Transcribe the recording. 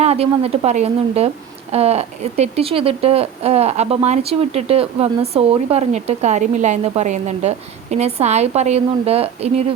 ആദ്യം വന്നിട്ട് പറയുന്നുണ്ട്, തെറ്റ് ചെയ്തിട്ട് അപമാനിച്ച് വിട്ടിട്ട് വന്ന് സോറി പറഞ്ഞിട്ട് കാര്യമില്ല എന്ന് പറയുന്നുണ്ട്. പിന്നെ സായി പറയുന്നുണ്ട്, ഇനിയൊരു